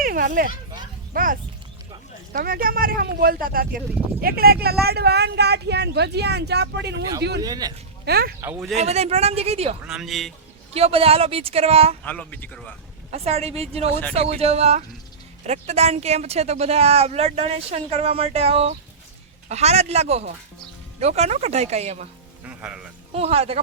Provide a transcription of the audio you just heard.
માર લે બસ. તમે ક્યાં મારે સામું બોલતા હતા અત્યાર સુધી? એકલા એકલા લાડવા ને ગાંઠિયા ને ભજીયા ને ચાપડી ને ઊંધિયું ને. હે? આવું આ બધાને પ્રણામજી કહી દ્યો. પ્રણામજી. કયો બધા હાલો બીચ કરવા. હાલો બીજ કરવા. અષાઢી બીજનો ઉત્સવ ઉજવવા. રક્તદાન કેમ્પ છે તો બધા બ્લડ ડોનેશન કરવા માટે આવો. હારા જ લાગો હો, ડોકા નો કઢાય કઈ એમાં. હું હારા લાગે. હું હારા.